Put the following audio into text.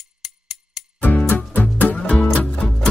(no speech)